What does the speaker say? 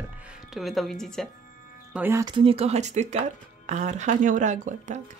Czy wy to widzicie? No jak tu nie kochać tych kart? Archanioł Raguel, tak?